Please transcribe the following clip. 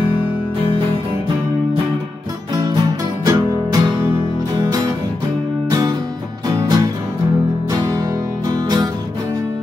(no speech)